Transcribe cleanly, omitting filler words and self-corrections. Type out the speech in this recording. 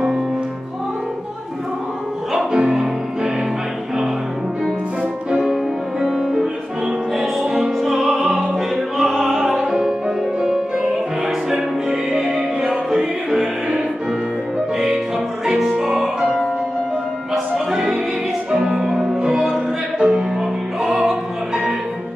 Escucha firmar, no mi audire, mi capriccio, ma sodicio lo reprimo di.